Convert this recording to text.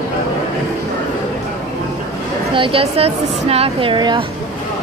So I guess that's the snack area.